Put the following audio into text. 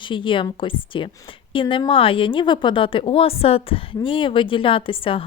Ємкості. І не має ні випадати осад, ні виділятися.